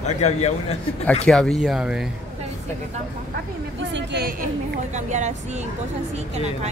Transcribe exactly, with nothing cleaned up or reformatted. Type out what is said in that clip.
Aquí había una. Aquí había, ve. Dicen que es mejor cambiar así en cosas así que en la calle.